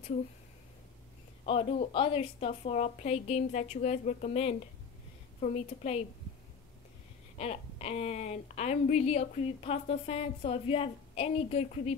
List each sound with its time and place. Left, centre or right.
1.4 s speech: left
7.3 s speech: left